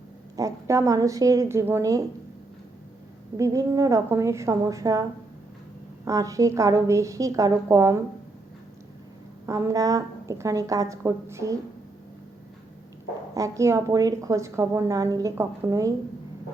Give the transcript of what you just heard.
একটা মানুষের জীবনে বিভিন্ন রকমের সমস্যা আসে, কারো বেশি কারো কম। আমরা এখানে কাজ করছি, একে অপরের খোঁজখবর না নিলে কখনোই।